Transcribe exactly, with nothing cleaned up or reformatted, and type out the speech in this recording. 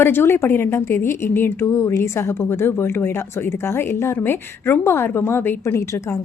ஒரு ஜூலை பன்னிரெண்டாம் தேதி Indian two release ஆக போகுது வேர்ல்டு வைடாக. ஸோ இதுக்காக எல்லாருமே ரொம்ப ஆர்வமாக வெயிட் பண்ணிட்டு இருக்காங்க.